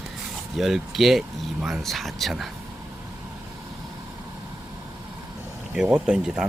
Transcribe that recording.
10개 24,000원. 요것도 이제 다.